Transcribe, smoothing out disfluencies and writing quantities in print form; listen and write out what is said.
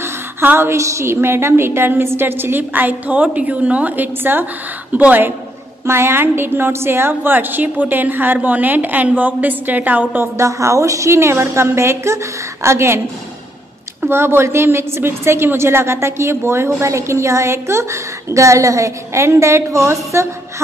How is she, madam, returned Mr. Chillip. I thought you know it's a boy. My aunt did not say a word. She put in her bonnet and walked straight out of the house. She never come back again. वह बोलते हैं miss bit से कि मुझे लगा था कि ये बॉय होगा, लेकिन यह एक गर्ल है। And that was.